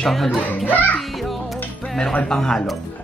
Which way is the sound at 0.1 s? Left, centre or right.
Centre.